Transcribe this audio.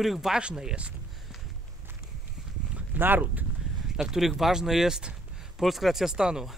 Których ważne jest naród, dla których ważne jest polska racja stanu.